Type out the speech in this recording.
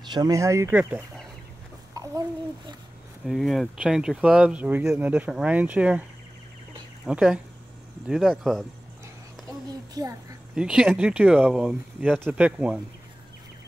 Show me how you grip it. Are you going to change your clubs? Are we getting a different range here? Okay. Do that club. And do two of them. You can't do two of them. You have to pick one.